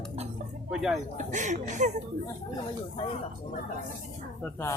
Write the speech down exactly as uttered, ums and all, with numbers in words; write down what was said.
Pajay.